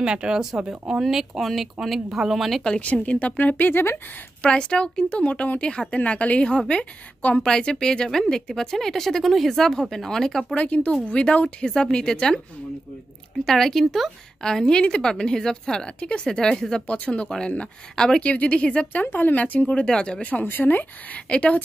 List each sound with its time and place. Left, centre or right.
0.0 s speech: centre
2.8 s speech: left
3.7 s speech: left
4.4 s a woman's voice: centre
7.4 s speech: centre
10.5 s speech: left
13.5 s speech: centre
16.8 s speech: left
17.9 s speech: centre
18.2 s speech: left
19.1 s speech: left
19.8 s speech: centre
20.4 s speech: left
21.3 s speech: left